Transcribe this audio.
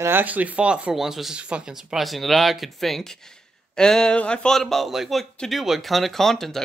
And I actually thought for once, which is fucking surprising that I could think. And I thought about like what to do, what kind of content I